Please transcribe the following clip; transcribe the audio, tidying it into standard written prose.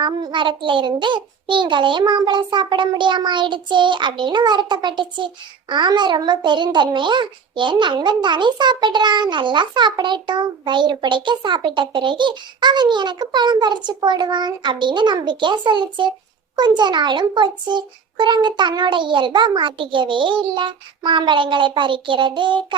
மரத்துல இருந்து நீங்களே மாம்பழம் சாப்பிட முடியாம ஆயிடுச்சே அப்படின்னு வருத்தப்பட்டுச்சு. ஆமை ரொம்ப பெருந்தன்மையா, என் நண்பன் தானே சாப்பிடுறான், நல்லா சாப்பிடட்டும், வயிறு புடைக்க சாப்பிட்ட பிறகு அவன் எனக்கு பழம் பறிச்சு போடுவான் அப்படின்னு நம்பிக்கையா சொல்லுச்சு. கொஞ்ச நாளும் போச்சு. குரங்கு தன்னோட இயல்பா மாத்திக்கவே இல்லை. மாம்பழங்களை பறிக்கிறது,